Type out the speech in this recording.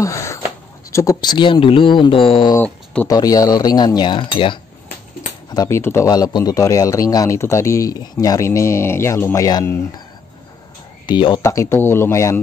Cukup sekian dulu untuk tutorial ringannya ya. Tapi walaupun tutorial ringan itu tadi nyari ini ya lumayan di otak itu lumayan.